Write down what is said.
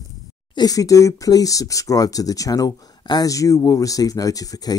If you do, please subscribe to the channel, as you will receive notifications.